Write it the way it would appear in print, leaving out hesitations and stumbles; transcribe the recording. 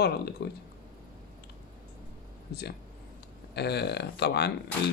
Oral liquid. زين، طبعا.